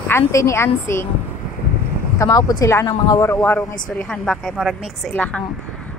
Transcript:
Auntie ni Ansing, kamao pud sila ng mga waro-waro nga istoryahan ba kay murag mix ilahang.